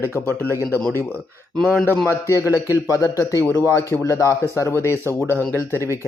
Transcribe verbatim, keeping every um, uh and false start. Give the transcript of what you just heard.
எடுக்கப்பட்டுள்ள இந்த முடிவு மீண்டும் மத்திய கிழக்கில் பதற்றத்தை உருவாக்கியுள்ளதாக சர்வதேச ஊடகங்கள் தெரிவிக்கின்றன.